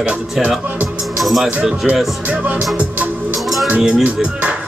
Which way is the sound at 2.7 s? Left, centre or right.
Right.